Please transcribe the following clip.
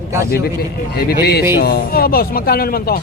BBP, ABP. So, oh, boss, magkano naman to?